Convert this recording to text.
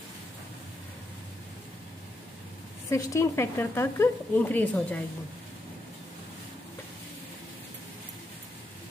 16 factor तक increase हो जाएगी।